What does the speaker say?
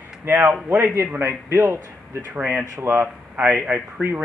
Now, what I did when I built the Tarantula, I pre-ran